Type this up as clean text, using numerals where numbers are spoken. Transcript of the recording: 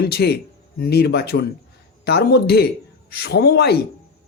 চলছে নির্বাচন, তার মধ্যে সমবায়।